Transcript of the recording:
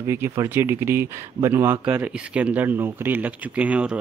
की फर्जी डिग्री बनवाकर इसके अंदर नौकरी लग चुके हैं। और।